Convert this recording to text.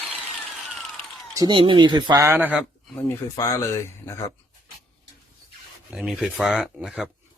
ที่นี่ไม่มีไฟฟ้านะครับ ไม่มีไฟฟ้าเลยนะครับ ไม่มีไฟฟ้านะครับ